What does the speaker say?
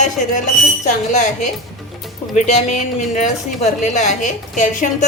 शरीराला खूप चांगला आहे, खूप विटॅमिन मिनरल्सनी भरलेला आहे. कॅल्शियम तर.